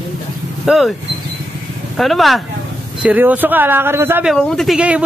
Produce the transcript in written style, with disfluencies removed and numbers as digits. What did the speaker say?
Uy! Ano ba? Seryoso ka, wala ka rin masabi. Huwag mong titigay.